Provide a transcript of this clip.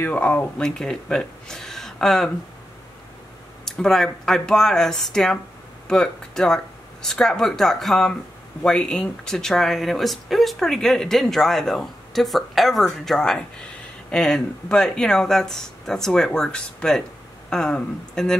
I'll link it. But I bought a scrapbook.com white ink to try, and it was pretty good. It didn't dry though. It took forever to dry, but you know, that's the way it works. But and then